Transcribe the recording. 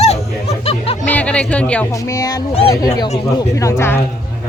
แม่ก็ได้เครื่องเดียวของแม่ ลูกก็ได้เครื่องเดียวของลูกพี่น้องจ้า